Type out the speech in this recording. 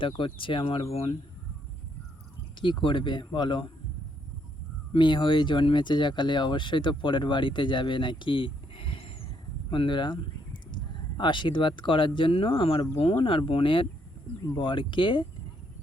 করছে আমার বোন। কি করবে বলো, মেয়ে হয়ে জন্মেছে যাকালে অবশ্যই তো পরের বাড়িতে যাবে নাকি বন্ধুরা। আশীর্বাদ করার জন্য আমার বোন আর বোনের বরকে।